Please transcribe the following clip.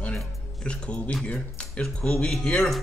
It's cool, we here. It's cool, we here.